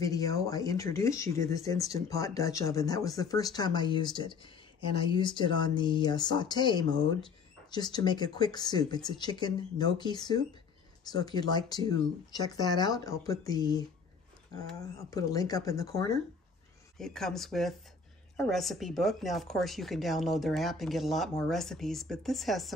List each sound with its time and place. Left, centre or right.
0.0 s speech: centre
15.0 s speech: centre
17.0 s speech: centre